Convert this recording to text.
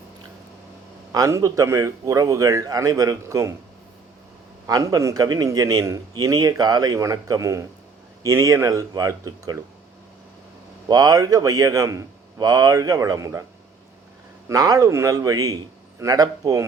அன்பு தமிழ் உறவுகள் அனைவருக்கும் அன்பன் கவிநெஞ்சனின் இனிய காலை வணக்கமும் இனிய நல் வாழ்த்துக்களும். வாழ்க வையகம், வாழ்க வளமுடன். நாளும் நல்வழி நடப்போம்.